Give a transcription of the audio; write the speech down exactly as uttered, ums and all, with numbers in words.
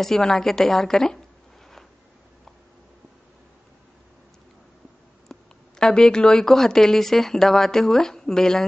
ऐसी बना के तैयार करें। अब एक लोई को हथेली से दबाते हुए बेलन।